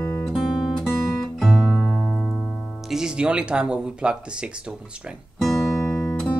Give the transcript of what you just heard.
This is the only time where we pluck the sixth open string.